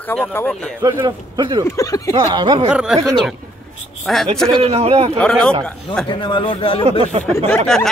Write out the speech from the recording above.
Boca, boca, boca. Suéltelo, suéltelo. Ah, suéltelo. Échale en las orejas. Abre la boca. No tiene valor de darle un beso.